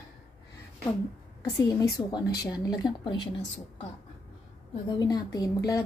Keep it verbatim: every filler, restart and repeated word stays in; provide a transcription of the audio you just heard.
Pag, kasi may suka na siya, nilagyan ko pa rin siya ng suka. Gagawin natin, maglalagay